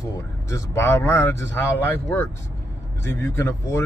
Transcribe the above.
Afford it. Just bottom line, it's just how life works. It's either you can afford it.